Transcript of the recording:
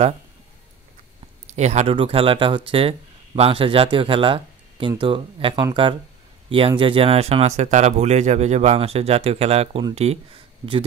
এই হাডুডু খেলাটা হচ্ছে বাংলাদেশের জাতীয় খেলা, কিন্তু এখনকার ইয়াং যে জেনারেশন আছে তারা ভুলে যাবে যে বাংলাদেশের জাতীয় খেলা কোনটি। যদি।